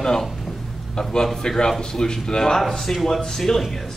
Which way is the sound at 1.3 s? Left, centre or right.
Centre.